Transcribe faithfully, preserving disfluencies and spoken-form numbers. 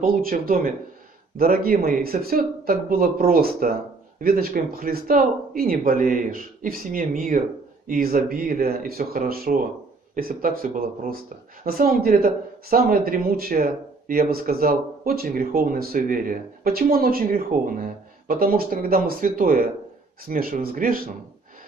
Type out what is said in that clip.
Благополучие в доме. Дорогие мои, если все так было просто, веточками похлестал и не болеешь, и в семье мир, и изобилие, и все хорошо. Если бы так все было просто. На самом деле это самое дремучее, и я бы сказал, очень греховное суеверие. Почему оно очень греховное? Потому что когда мы святое смешиваем с грешным,